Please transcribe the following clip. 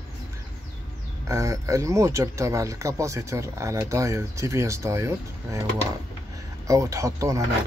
الموجب تبع ال capacitor على diode TVS diode، يعني هو أو تحطون هنا.